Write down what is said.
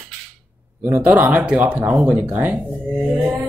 이거는 따로 안 할게요. 앞에 나온 거니까. 네.